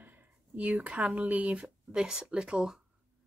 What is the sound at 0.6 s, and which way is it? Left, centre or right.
Speech, right.